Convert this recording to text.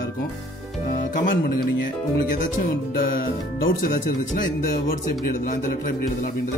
இருக்கும். கமெண்ட் பண்ணுங்கள். நீங்கள் உங்களுக்கு ஏதாச்சும் டவுட்ஸ் ஏதாச்சும் இருந்துச்சுன்னா இந்த வேர்ட்ஸ் எப்படி எழுதலாம், இந்த லெட்டர் எப்படி எழுதலாம் அப்படின்றத.